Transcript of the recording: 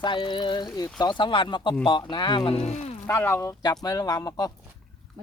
ใส่อีก2-3 วันมันก็เปาะนะมันถ้าเราจับไม่ระวังมันก็